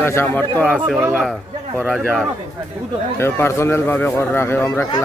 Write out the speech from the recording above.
সামর্থ্য আছে ওলা করা যার, কেউ পার্সোনাল ভাবে কররা, কেউ আমরা।